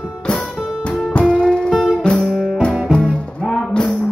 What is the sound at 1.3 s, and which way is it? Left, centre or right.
Music, left.